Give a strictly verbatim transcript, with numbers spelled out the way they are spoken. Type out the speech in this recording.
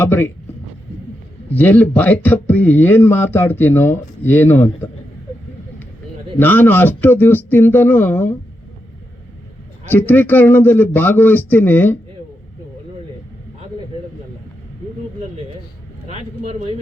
ಗಾಬರಿ, ಎಲ್ಲಿ ಬಾಯ್ ತಪ್ಪಿ ಏನು ಮಾತಾಡ್ತೀನೋ ಏನು ಅಂತ. ನಾನು ಅಷ್ಟು ದಿವಸದಿಂದನೂ ಚಿತ್ರೀಕರಣದಲ್ಲಿ ಭಾಗವಹಿಸ್ತೀನಿ. ಆಗಲೇ ಹೇಳಿದ್ನಲ್ಲ, ಯೂಟ್ಯೂಬ್ನಲ್ಲಿ ರಾಜ್ಕುಮಾರ್ ಮೈ.